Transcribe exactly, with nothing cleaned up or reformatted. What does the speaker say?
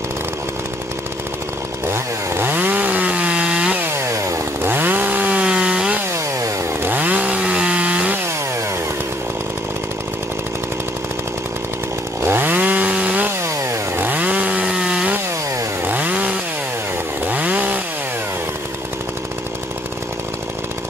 (no speech)